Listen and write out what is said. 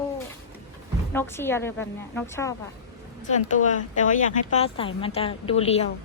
นกเชียร์เลยแบบเนี้ย นกชอบอะส่วนตัวแต่ว่าอยากให้ป้าใส่มันจะดูเรียว